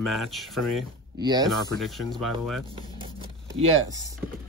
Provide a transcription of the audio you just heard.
Match for me. Yes. In our predictions, by the way. Yes.